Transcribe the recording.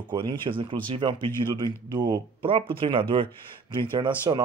Corinthians, inclusive é um pedido do próprio treinador do Internacional.